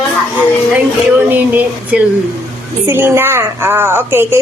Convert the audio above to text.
Thank you, Nini. Selena. Ah, okay. Kay